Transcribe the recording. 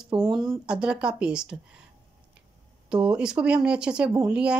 Spoon अदरक का paste. तो इसको भी हमने अच्छे से भून लिया।